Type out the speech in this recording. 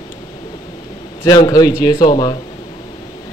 这样可以接受吗？